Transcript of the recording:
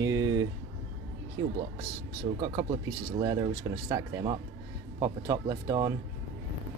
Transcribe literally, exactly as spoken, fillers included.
New heel blocks. So we've got a couple of pieces of leather, we're just going to stack them up, pop a top lift on.